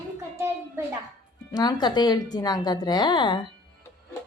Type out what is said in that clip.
ಕತೆ ಬೇಡ. ನಾನು ಕತೆ ಹೇಳ್ತೀನಿ ಹಂಗಾದ್ರೆ.